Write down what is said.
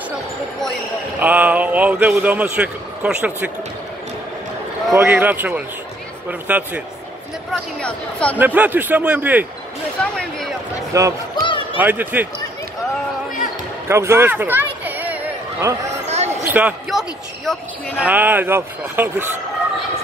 Volim. A ovde u domaćoj košarci kog igrača voliš? U reprezentaciji? Ne pratim ja sad. Ne pratiš samo NBA? Ne, samo NBA ja. Dobro. Ajde ti. Kako zoveš prvo? Stanite, A? Šta? Jokić mi je najbolji. A, dobro, odlično.